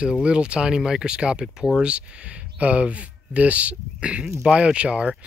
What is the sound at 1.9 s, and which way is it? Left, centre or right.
Speech, right.